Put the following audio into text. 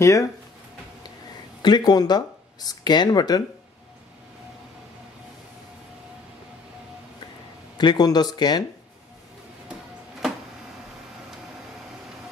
Here, click on the scan button. Click on the scan.